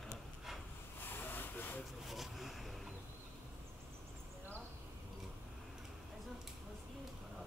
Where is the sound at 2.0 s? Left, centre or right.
Centre.